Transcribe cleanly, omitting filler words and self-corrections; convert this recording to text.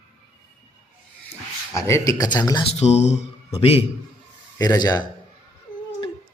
अरे, टिक्का चांगला असतो बबी. हे राजा.